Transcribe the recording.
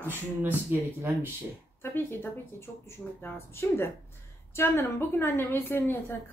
Düşünülmesi gereken bir şey. Tabii ki, tabii ki çok düşünmek lazım. Şimdi canlarım, bugün annem izlerini niyetine.